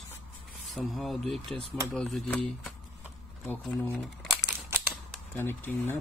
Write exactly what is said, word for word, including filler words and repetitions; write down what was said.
Somehow দু একটা smart watch যদি কখনো কানেক্টিং না।